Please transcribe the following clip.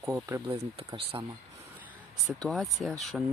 Кого приблизно така ж сама ситуація, що